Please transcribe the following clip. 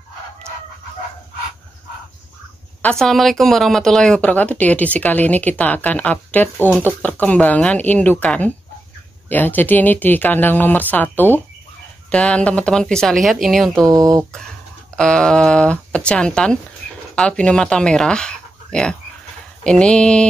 Assalamualaikum warahmatullahi wabarakatuh. Di edisi kali ini kita akan update untuk perkembangan indukan. Ya, jadi ini di kandang nomor 1. Dan teman-teman bisa lihat ini untuk pejantan albino mata merah ya. Ini